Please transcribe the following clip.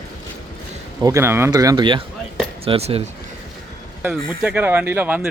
ஓகேண்ணா, நன்றி நன்றியா. சரி சரி. முச்சக்கர வண்டியில் வந்து.